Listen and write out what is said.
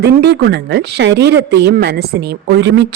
അതിന്റെ ഗുണങ്ങൾ ശരീരത്തെയും മനസ്സിനെയും ഒരുമിച്ച്.